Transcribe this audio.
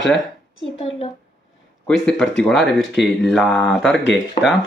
C'è? Sì, bello. Questo è particolare perché la targhetta